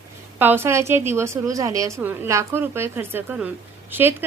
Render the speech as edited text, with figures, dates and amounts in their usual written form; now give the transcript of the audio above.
पावसाळ्याचे दिवस सुरू झाले असून लाखो रुपये खर्च करून शेतकरी.